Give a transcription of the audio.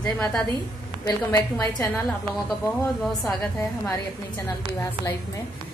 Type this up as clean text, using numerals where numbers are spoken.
जय माता दी। Welcome back to my channel. आप लोगों का बहुत बहुत स्वागत है हमारी अपनी चैनल विभास लाइफ में।